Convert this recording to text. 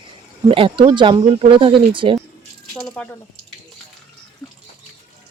এত জামরুল পড়ে থাকে নিচে। চলো পাটলো।